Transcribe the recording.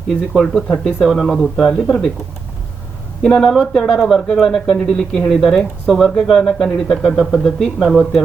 Is equal to 37 ಅನ್ನೋದು ಉತ್ತರ ಅಲ್ಲಿ ಬರಬೇಕು. ಇನ್ನು 42ರ ವರ್ಗಗಳನ್ನು ಕಂಡುಹಿಡಿಲಿಕ್ಕೆ ಹೇಳಿದ್ದಾರೆ. ಸೊ ವರ್ಗಗಳನ್ನು ಕಂಡುಹಿಡಿತಕ್ಕಂಥ ಪದ್ಧತಿ 42.